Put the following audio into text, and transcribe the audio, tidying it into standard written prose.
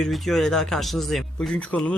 Bir video ile daha karşınızdayım. Bugünkü konumuz